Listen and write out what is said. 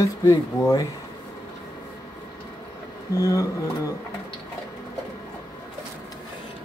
That's big, boy. Yeah.